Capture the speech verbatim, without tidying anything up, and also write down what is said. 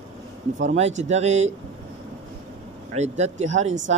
نو فرمایي چې دغه عدت کې هر انسان.